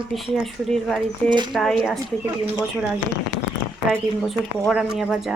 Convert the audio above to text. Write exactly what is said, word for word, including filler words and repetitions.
পিসি শাশুড়ির বাড়িতে প্রায় আজ থেকে তিন বছর আগে, প্রায় তিন বছর পর আমি আবার।